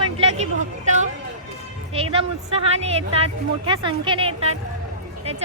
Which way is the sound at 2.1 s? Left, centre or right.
Centre.